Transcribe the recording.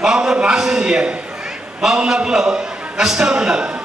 మహబూబ్నగర్ నాశనం చేయాలి, మహబూబ్నగర్లో కష్టాలు ఉండాలి.